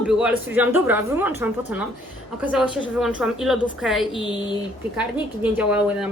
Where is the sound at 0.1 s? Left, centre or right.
Centre.